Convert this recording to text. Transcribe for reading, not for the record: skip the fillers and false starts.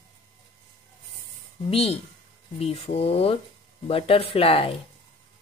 B. B for butterfly.